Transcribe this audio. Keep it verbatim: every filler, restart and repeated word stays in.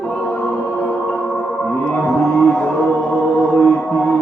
এহি।